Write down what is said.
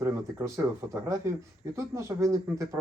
Отримати красиву фотографію, і тут може виникнути